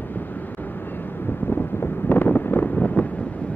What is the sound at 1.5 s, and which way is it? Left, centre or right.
Wind noise, left.